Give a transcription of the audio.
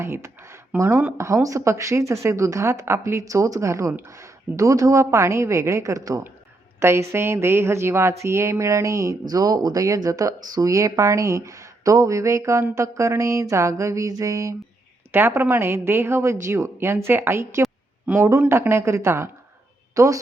नाहीत. म्हणून हंस पक्षी जसे दुधात आपली चोच घालून दूध व पाणी वेगळे करतो. तैसें देह जीवाचिये मिळणी जो उदय जत सुये पाणी तो विवेक अंतःकरणी जागविजे. त्याप्रमाणे देह व जीव यांचे ऐक्य मोडून टाकण्याकरिता तो.